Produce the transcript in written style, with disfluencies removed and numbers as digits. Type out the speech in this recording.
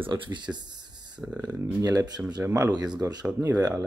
Oczywiście nie lepszym, że Maluch jest gorszy od Niwy, ale.